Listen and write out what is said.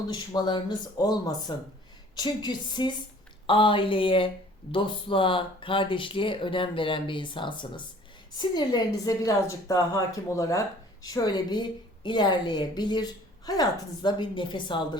Konuşmalarınız olmasın. Çünkü siz aileye, dostluğa, kardeşliğe önem veren bir insansınız. Sinirlerinize birazcık daha hakim olarak şöyle bir ilerleyebilir. Hayatınızda bir nefes aldırabilirsiniz.